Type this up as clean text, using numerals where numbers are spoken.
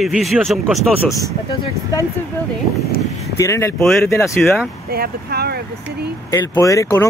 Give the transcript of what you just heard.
Edificios son costosos. But those are expensive buildings. Tienen el poder de la ciudad, They have the power of the city, el poder económico.